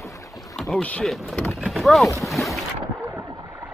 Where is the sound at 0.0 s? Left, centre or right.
Left.